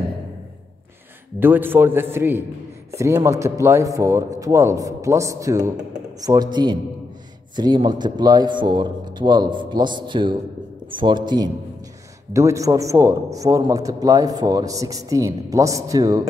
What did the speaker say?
Do it for the 3. 3 multiply 4, 12, plus 2, 14. 3 multiply 4, 12, plus 2, 14. Do it for 4. 4 multiply 4, 16, plus 2.